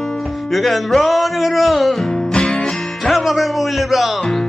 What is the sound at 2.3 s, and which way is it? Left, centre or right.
Music, centre.